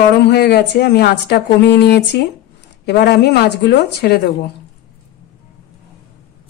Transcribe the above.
গরম হয়ে গেছে, আমি আঁচটা কমিয়ে নিয়েছি। এবার আমি মাছগুলো ছেড়ে দেবো।